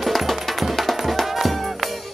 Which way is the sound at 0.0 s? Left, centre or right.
Centre.